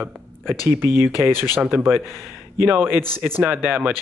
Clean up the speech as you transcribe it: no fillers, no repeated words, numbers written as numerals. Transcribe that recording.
a TPU case or something, but you know, it's not that much.